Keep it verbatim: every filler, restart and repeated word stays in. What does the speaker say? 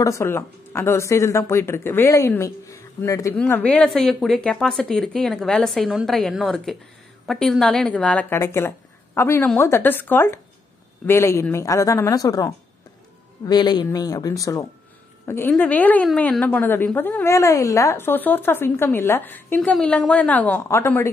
கூட சொல்லலாம். அந்த ஒரு ஸ்டேஜில் தான் போயிட்டு இருக்கு. வேலையின்மை அப்படின்னு எடுத்துக்கிட்டீங்கன்னா, வேலை செய்யக்கூடிய கெப்பாசிட்டி இருக்கு, எனக்கு வேலை செய்யணுன்ற எண்ணம் இருக்கு, பட் இருந்தாலும் எனக்கு வேலை கிடைக்கல அப்படின்னும் போது that is called வேலையின்மை. அதை தான் நம்ம என்ன சொல்றோம், வேலையின்மை அப்படின்னு சொல்லுவோம். ஓகே, இந்த வேலையின்மை என்ன பண்ணுது அப்படின்னு பார்த்தீங்கன்னா, வேலை இல்லை, so source of income இல்லை, இன்கம் இல்லைங்கும் போது என்ன ஆகும், ஆட்டோமேட்டிக்.